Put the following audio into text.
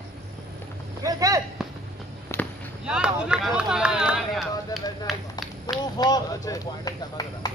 खेल खेल। यार अब्दुल्ला बहुत आला यार। 2-4।